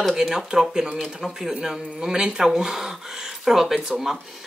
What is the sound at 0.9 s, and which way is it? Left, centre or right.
Speech, centre.